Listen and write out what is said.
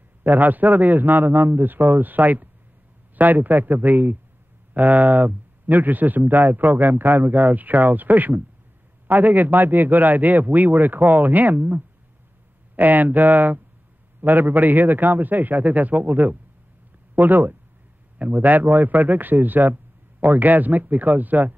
That hostility is not an undisclosed side effect of the Nutrisystem diet program. Kind regards, Charles Fishman. I think it might be a good idea if we were to call him and let everybody hear the conversation. I think that's what we'll do. We'll do it. And with that, Roy Fredericks is orgasmic because